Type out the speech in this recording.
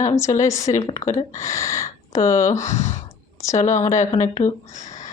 আমি চলে এসেছি রিপোর্ট করে। তো চলো আমরা এখন একটু।